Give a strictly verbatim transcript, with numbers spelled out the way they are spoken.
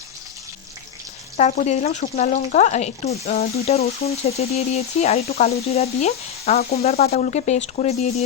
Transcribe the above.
তারপর দিয়ে দিলাম শুকনা লঙ্কা, একটু দুইটা রসুন ছেঁচে দিয়ে দিয়েছি, আর একটু কালো জিরা দিয়ে কুমড়ার পাতাগুলোকে পেস্ট করে দিয়ে দিয়ে।